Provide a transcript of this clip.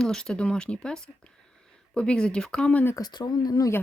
Що це домашній песик. Побіг за дівками, не кастрований. Ну, я.